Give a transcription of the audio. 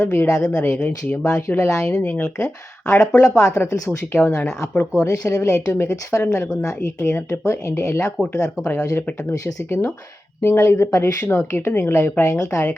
വീടാകെ നിറയുകയും ചെയ്യും. ബാക്കിയുള്ള ലായനി നിങ്ങൾക്ക് അടപ്പുള്ള പാത്രത്തിൽ സൂക്ഷിക്കാവുന്നതാണ്. അപ്പോൾ കുറഞ്ഞ ചിലവിൽ ഏറ്റവും മികച്ച ഫലം നൽകുന്ന ഈ ക്ലീനർ ടിപ്പ് എന്റെ എല്ലാ കൂട്ടുകാർക്കും പ്രയോജനപ്പെട്ടെന്ന് വിശ്വസിക്കുന്നു. നിങ്ങൾ ഇത് പരീക്ഷിച്ച് നോക്കിയിട്ട് നിങ്ങളുടെ അഭിപ്രായങ്ങൾ താഴെ.